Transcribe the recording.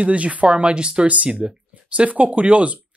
De forma distorcida. Você ficou curioso?